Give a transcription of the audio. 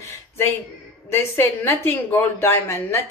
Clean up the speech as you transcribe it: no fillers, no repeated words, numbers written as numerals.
They sell nothing gold, diamond.